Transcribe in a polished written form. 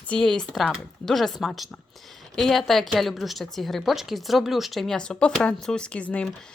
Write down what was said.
Цієї страви. Дуже смачно. І я, так як я люблю ще ці грибочки, зроблю ще м'ясо по-французьки з ним.